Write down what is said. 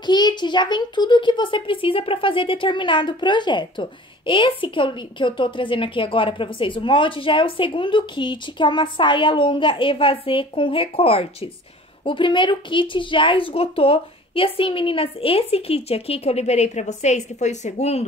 Kit já vem tudo o que você precisa para fazer determinado projeto. Esse que eu tô trazendo aqui agora pra vocês, o molde, já é o segundo kit, que é uma saia longa evasê com recortes. O primeiro kit já esgotou. E assim, meninas, esse kit aqui que eu liberei pra vocês, que foi o segundo,